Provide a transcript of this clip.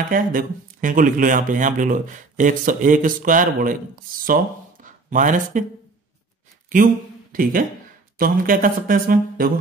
क्या है, देखो इनको लिख लो यहाँ पे लिख लो 101 स्क्वायर बोले 100 माइनस के क्यू, ठीक है। तो हम क्या कर सकते हैं इसमें, देखो।